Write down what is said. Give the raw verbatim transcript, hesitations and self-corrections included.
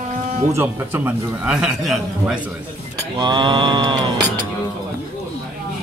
오 점, 백 점 만점에. 아니 아니 아니. 맛있어, 맛있어. 와.